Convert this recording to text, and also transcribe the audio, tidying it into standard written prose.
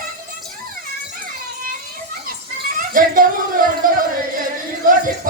எங்க ஊரு ஆண்டவரே.